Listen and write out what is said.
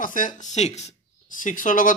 আছে 6, 6ৰ লগত।